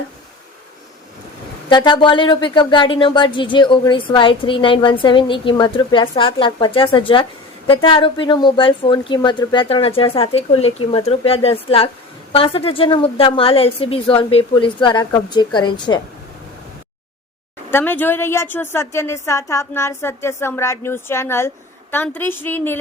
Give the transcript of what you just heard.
તથા Bolero pickup ગાડી number GJ 19 Y 3917ની કિંમત રૂપિયા 7,50,000 તથા આરોપીનો મોબાઈલ ફોન કિંમત રૂપિયા 3,000 સાથે કુલ્લે કિંમત રૂપિયા 10,65,000નો મુદ્દા માલ LCB zone 2 police દ્વારા કબજે કરેલ છે. તમે જોઈ રહ્યા છો સત્યને સાથ આપનાર સત્ય સમ્રાટ ન્યૂઝ ચેનલ. તંત્રી શ્રી.